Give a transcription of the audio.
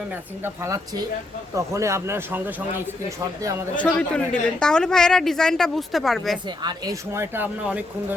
ম্যাচিংটা ফালাচ্ছি, তখনই আপনার সঙ্গে সঙ্গে স্ক্রিনশট দিয়ে আমাদের ছবি তুলে দিবেন, তাহলে ভাইয়েরা ডিজাইনটা বুঝতে পারবে। ঠিক আছে? আর এই সময়টা আমরা অনেকক্ষণ ধরে।